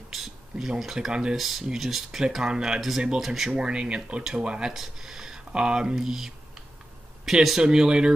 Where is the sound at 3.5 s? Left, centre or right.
Centre.